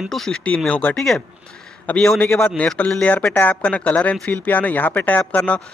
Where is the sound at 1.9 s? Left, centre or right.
Left.